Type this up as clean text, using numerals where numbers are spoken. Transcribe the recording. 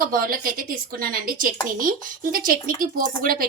ఒక బౌల్లోకి అయితే తీసుకున్నానండి చట్నీని. ఇంకా చట్నీకి పోపు కూడా.